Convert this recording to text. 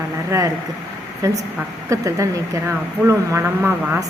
கலராக இருக்குது ஃப்ரெண்ட்ஸ். பக்கத்தில் தான் நிற்கிறேன், அவ்வளோ மணமாக வாசம்.